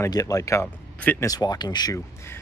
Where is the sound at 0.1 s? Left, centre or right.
Left.